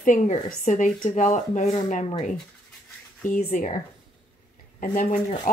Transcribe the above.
Fingers, so they develop motor memory easier. And then when you're